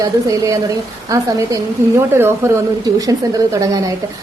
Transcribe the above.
അത് സെയിൽ ചെയ്യാൻ തുടങ്ങി. ആ സമയത്ത് എനിക്ക് ഇങ്ങോട്ടൊരു ഓഫർ വന്നു, ഒരു ട്യൂഷൻ സെന്റർ തുടങ്ങാനായിട്ട്.